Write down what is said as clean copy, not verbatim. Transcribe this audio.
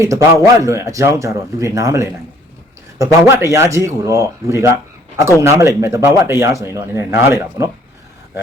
သဘာဝလွန်အကြောင်းကြတော့လူတွေနားမလည်နိုင်ဘူး။သဘာဝတရားကြီးကိုတော့လူတွေကအကုန်နားမလည်ပေမဲ့သဘာဝတရားဆိုရင်တော့နည်းနည်းနားလည်တာပေါ့နော်။